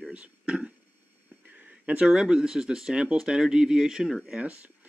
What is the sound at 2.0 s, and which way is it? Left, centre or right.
Speech, centre.